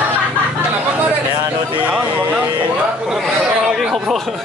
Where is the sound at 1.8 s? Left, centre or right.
Right.